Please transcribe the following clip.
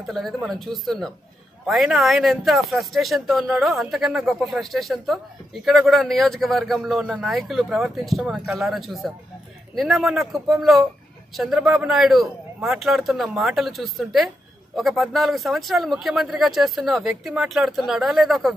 అనేది మనం చూస్తున్నాం. పైన ఆయన ఎంత ఫ్రస్ట్రేషన్తో ఉన్నాడో అంతకన్నా గొప్ప ఫ్రస్ట్రేషన్తో ఇక్కడ కూడా నియోజకవర్గంలో ఉన్న నాయకులు ప్రవర్తించడం మనం కళ్ళారా చూసాం. నిన్న మొన్న కుప్పంలో చంద్రబాబు నాయుడు మాట్లాడుతున్న మాటలు చూస్తుంటే ఒక 14 సంవత్సరాలు ముఖ్యమంత్రిగా చేస్తున్న వ్యక్తి మాట్లాడుతున్నాడా లేదా ఒక